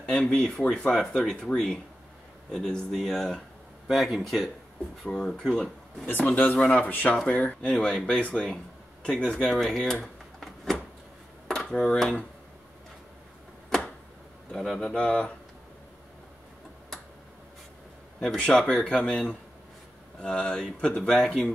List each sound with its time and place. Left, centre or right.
0.0 s speech: centre
5.1 s speech: centre
6.3 s speech: left
7.6 s speech: centre
10.4 s a sound: centre
11.4 s dishes: centre
11.7 s speech: centre
14.5 s speech: centre
18.2 s speech: centre